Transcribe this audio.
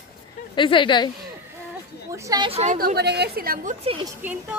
এই সাইডাই। উৎসাহের সহিত করে গেছিলাম বুঝছিস, কিন্তু।